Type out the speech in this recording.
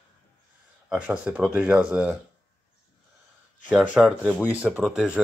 Așa se protejează și așa ar trebui să protejăm.